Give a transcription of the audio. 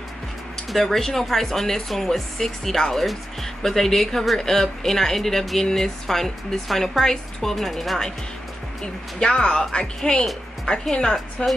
The original price on this one was $60, but they did cover it up, and I ended up getting this final price, $12.99. Y'all, I cannot tell